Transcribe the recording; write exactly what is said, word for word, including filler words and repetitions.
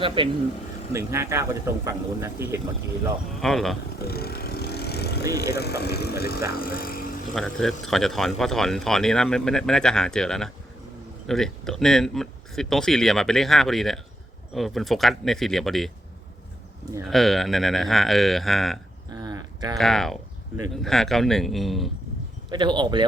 ถ้าเป็นหนึ่งห้าเก้าก็จะตรงฝั่งนู้นนะที่เห็นเมื่อกี้รอบ อ๋อเหรอ เออนี่ไอ้ตรงฝั่งนี้เป็นเหมือนเลขสามเลย ก่อนจะก่อนจะถอนเพราะถอนถอนนี้นะไม่ไม่ไม่น่าจะหาเจอแล้วนะ ดูดิตรงนี่มันตรงสี่เหลี่ยมอะเป็นเลขห้าพอดีเนี่ยเออเป็นโฟกัสในสี่เหลี่ยมพอดี เนี่ย เออนั่นนั่นห้าเออห้า ห้าเก้า เก้า หนึ่ง ห้าเก้าหนึ่งอืม ก็จะออกไปแล้ว